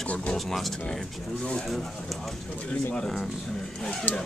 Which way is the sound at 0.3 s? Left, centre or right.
Centre.